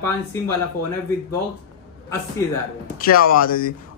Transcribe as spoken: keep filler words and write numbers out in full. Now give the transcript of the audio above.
पांच सिम वाला फोन है विद बॉक्स, अस्सी हजार में। क्या बात है जी।